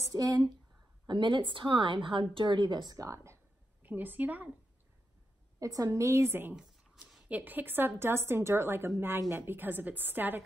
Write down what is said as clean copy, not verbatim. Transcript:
In a minute's time, how dirty this got. Can you see that? It's amazing. It picks up dust and dirt like a magnet because of its static.